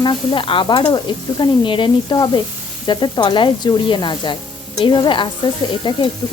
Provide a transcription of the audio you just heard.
খুলে আবারও একটুখানি নেড়ে নিতে হবে যাতে তলায় জড়িয়ে না যায়। এইভাবে আস্তে আস্তে এটাকে একটু।